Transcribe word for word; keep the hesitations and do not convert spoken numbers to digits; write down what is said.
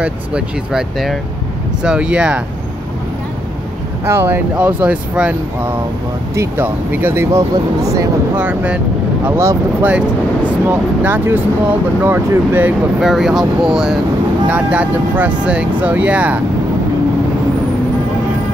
Which he's right there. So yeah. Oh, and also his friend um, Tito, because they both live in the same apartment. I love the place. Small, not too small, but nor too big, but very humble and not that depressing. So yeah.